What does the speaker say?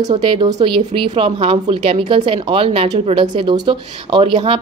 होते हैं दोस्तों। ये free from harmful chemicals and all natural products है दोस्तों। और यहाँ।